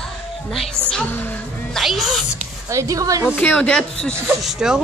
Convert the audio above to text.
Nice. Nice. Digga, weil Okay, und der hat psychische Störung.